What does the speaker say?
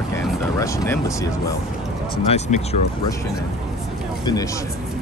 And the Russian embassy as well. It's a nice mixture of Russian and Finnish.